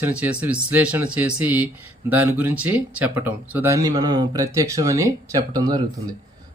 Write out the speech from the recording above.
చేసి విశ్లేషణ చేసి దాని గురించి చెప్పటం. సో దాన్ని మనం ప్రత్యక్షం అని చెప్పటం జరుగుతుంది.